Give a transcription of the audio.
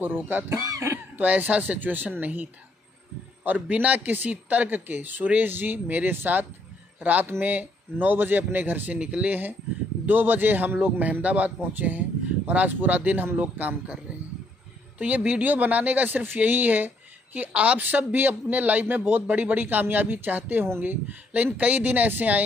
को रोका था, तो ऐसा सिचुएशन नहीं था। और बिना किसी तर्क के सुरेश जी मेरे साथ रात में 9 बजे अपने घर से निकले हैं, 2 बजे हम लोग महमदाबाद पहुँचे हैं और आज पूरा दिन हम लोग काम कर रहे हैं। तो ये वीडियो बनाने का सिर्फ यही है कि आप सब भी अपने लाइफ में बहुत बड़ी बड़ी कामयाबी चाहते होंगे, लेकिन कई दिन ऐसे आए।